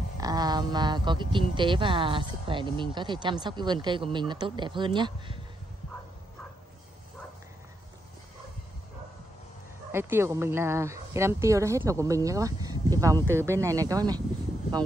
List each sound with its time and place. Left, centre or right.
0.2 s speech: centre
9.8 s speech: centre